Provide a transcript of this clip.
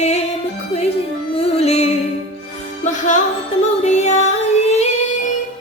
မခွေးချင်ဘူးလေမဟာသမုဒ္ဒရာ။